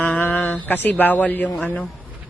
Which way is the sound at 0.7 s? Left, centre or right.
Left.